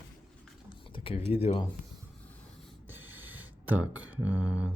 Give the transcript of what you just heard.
Таке відео. Так.